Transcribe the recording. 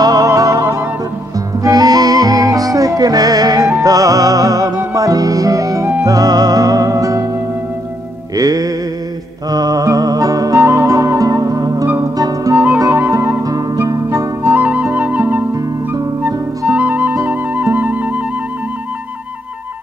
Dice que en esta manita está.